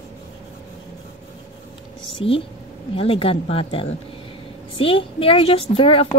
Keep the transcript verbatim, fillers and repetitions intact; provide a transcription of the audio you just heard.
See? Elegant bottle. See? They are just very affordable.